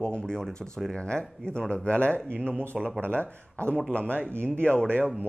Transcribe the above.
போக முடியும் அப்படின்னு சொல்லிட்டு சொல்லியிருக்காங்க. இதனோட விலை இன்னமும் சொல்லப்படலை. அது மட்டும் இல்லாமல் இந்தியாவுடைய